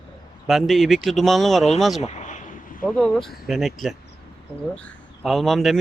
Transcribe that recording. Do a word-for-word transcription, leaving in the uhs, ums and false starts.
Bende ibikli dumanlı var, olmaz mı? O da olur. Benekli. Olur. Almam demiyor.